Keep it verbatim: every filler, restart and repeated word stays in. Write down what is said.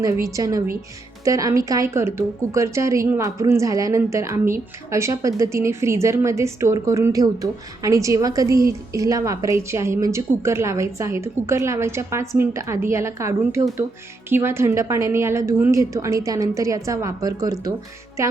नवीच्या नवी. तर आम्ही काय करतो, कुकरच्या रिंग वापरून झाल्यानंतर आम्ही अशा पद्धतीने फ्रीजरमध्ये स्टोअर करून ठेवतो आणि जेव्हा कधी ही हिला वापरायची आहे, म्हणजे कुकर लावायचा आहे, तर कुकर लावायच्या पाच मिनटं आधी याला काढून ठेवतो किंवा थंड पाण्याने याला धुवून घेतो आणि त्यानंतर याचा वापर करतो. त्या.